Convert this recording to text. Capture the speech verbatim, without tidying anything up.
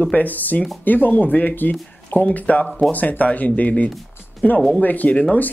Do P S cinco e vamos ver aqui como que tá a porcentagem dele. Não, vamos ver aqui, ele não